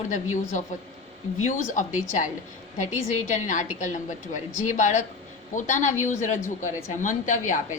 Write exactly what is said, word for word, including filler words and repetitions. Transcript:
The views of views of the child. That is written in article number twelve. જે બાળક પોતાના views રજૂ કરે છે, મંતવ્ય આપે.